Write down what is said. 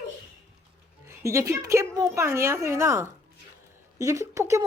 이게 포켓몬빵이야, 소윤아? 이게 포켓몬.